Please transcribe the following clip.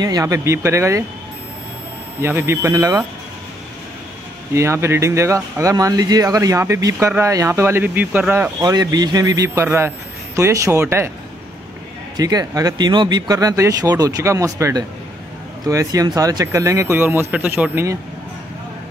यहाँ पे बीप करेगा, ये यहाँ पे बीप करने लगा, ये यहाँ पे रीडिंग देगा। अगर मान लीजिए अगर यहाँ पे बीप कर रहा है, यहाँ पे वाले भी बीप कर रहा है और ये बीच में भी बीप कर रहा है, तो ये शॉर्ट है, ठीक है। अगर तीनों बीप कर रहे हैं तो ये शॉर्ट हो चुका है मॉसफेट है। तो ऐसे ही हम सारे चेक कर लेंगे, कोई और मॉसफेट तो शॉर्ट नहीं है।